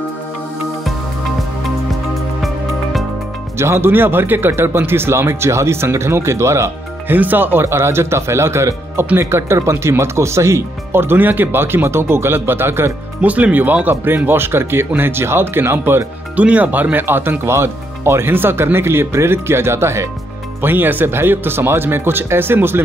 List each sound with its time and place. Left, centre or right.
2.4 s music: centre
3.5 s speech: right
7.2 s speech: right
13.2 s speech: centre